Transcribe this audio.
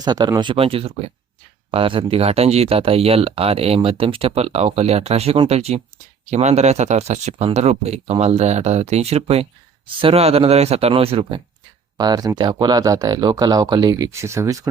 7,925 रुपये. बाजार समिती घाटंजी जात आहे LRA मध्यम स्टेपल, अवकाली 1800 क्विंटलची. किमान दर आहे 7,715 रुपये, कमाल दर आहे 8,300 रुपये, सर्व साधारण दर आहे 7,900 रुपये. बाजार समिती अकोला जात आहे लोकल अवकाली 126.